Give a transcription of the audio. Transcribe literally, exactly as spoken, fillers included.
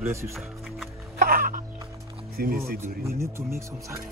Bless you, sir. See me see Dori. We need to make some sacrifice.